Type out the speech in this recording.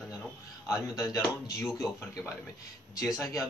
जा रहा हूँ। आज मैं बताने जा रहा हूँ जियो के ऑफर के बारे में। जैसा कि आप